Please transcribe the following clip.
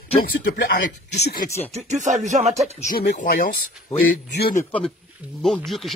Donc s'il te plaît, arrête. Je suis chrétien. Tu fais allusion à ma tête? J'ai mes croyances et Dieu ne peut pas me... Mon Dieu que je...